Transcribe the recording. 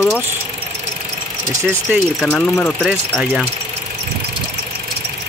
2 es este y el canal número 3 allá.